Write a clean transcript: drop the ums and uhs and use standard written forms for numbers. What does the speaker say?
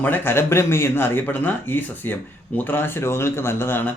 നമ്മുടെ കരബ്രഹ്മി എന്ന് അറിയപ്പെടുന്ന ഈ സസ്യം മൂത്രാശയ രോഗങ്ങൾക്ക് നല്ലതാണ്.